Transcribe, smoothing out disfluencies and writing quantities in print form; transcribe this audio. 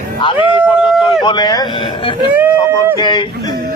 আমি এই পর্যন্তই বলে সকলকেই।